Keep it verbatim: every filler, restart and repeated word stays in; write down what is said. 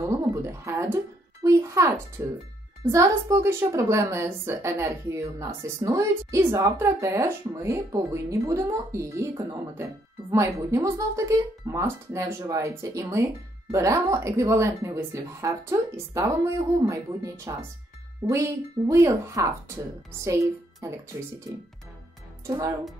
Минулому буде had. We had to. Зараз поки що проблеми з енергією в нас існують, і завтра теж ми повинні будемо її економити. В майбутньому, знов-таки, must не вживається, і ми беремо еквівалентний вислів have to і ставимо його в майбутній час. We will have to save electricity tomorrow.